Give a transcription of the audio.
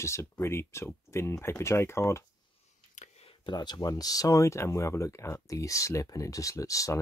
Just a really sort of thin paper J card. Put that to one side and we'll have a look at the slip, and it just looks stunning.